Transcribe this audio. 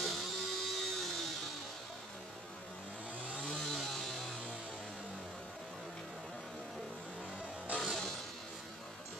(no speech)